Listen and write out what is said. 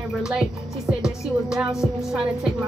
Relate. She said that she was down, she was trying to take my